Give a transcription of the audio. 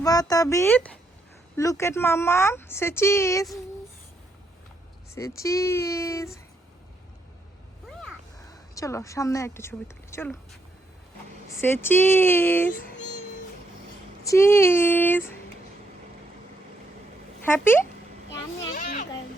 Tabid, look at mama. Say cheese. Say cheese. চলো, সামনে একটা ছবি তুলি, চলো। Say cheese. Cheese. Happy?